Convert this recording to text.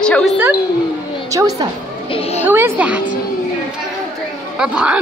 Joseph? Joseph, who is that? Rapunzel.